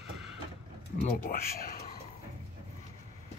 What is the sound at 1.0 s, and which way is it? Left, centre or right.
Speech, left.